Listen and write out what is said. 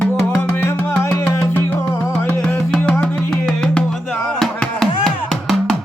ઓ મે માયે જીઓ એ જીઓ કરીએ ગોદારો હે.